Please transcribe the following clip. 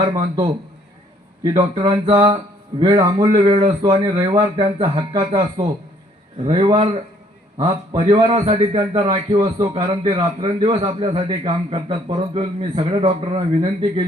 मानतो की डॉक्टरांचा वेळ अमूल्य वेळ असतो आणि रविवार त्यांचा हक्काचा असतो. रविवार हा परिवारासाठी त्यांचा राखीव असतो, कारण ते रात्रंदिवस आपल्यासाठी काम करतात. परंतु मी सगळ्या डॉक्टरांना विनंती केली.